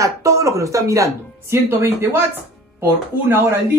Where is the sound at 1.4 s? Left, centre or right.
Right.